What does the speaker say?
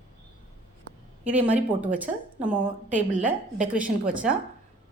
இதே மாதிரி போட்டு வச்சு நம்ம டேபிளில் டெக்கரேஷனுக்கு வச்சா.